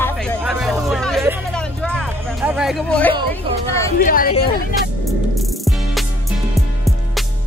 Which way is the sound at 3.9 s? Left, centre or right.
Left.